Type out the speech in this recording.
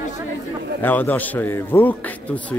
Evo došao je i Vuk, tu su.